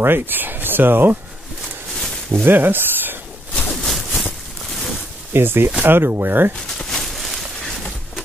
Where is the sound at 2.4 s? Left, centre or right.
Right.